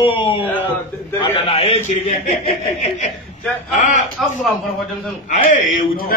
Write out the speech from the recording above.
A nana e terikɛ. Aw bɛ ka n kɔrɔfɔ denmisɛnninw. Ayi, u ti.